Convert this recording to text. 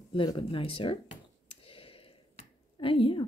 A little bit nicer. And yeah.